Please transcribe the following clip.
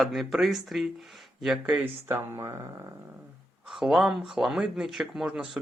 Пристрій, якийсь там хлам, хламидничок можна собі.